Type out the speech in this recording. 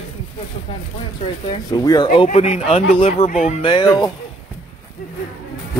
Special kind of plants right there. So we are opening undeliverable mail.